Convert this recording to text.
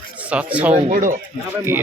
700.